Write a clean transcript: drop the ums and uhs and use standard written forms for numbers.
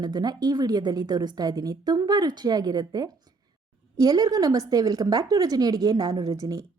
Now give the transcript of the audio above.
ಅನ್ನೋದನ್ನು ಈ ವಿಡಿಯೋದಲ್ಲಿ ತೋರಿಸ್ತಾ ಇದ್ದೀನಿ. ತುಂಬ ರುಚಿಯಾಗಿರುತ್ತೆ. ಎಲ್ಲರಿಗೂ ನಮಸ್ತೆ, welcome back to Rajani ಅಡುಗೆ. ನಾನು ರಜನಿ.